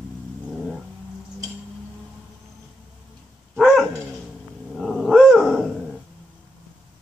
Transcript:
(no speech)